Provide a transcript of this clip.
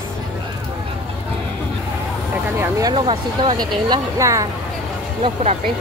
La calidad. Mira los vasitos para que tienen los frappés.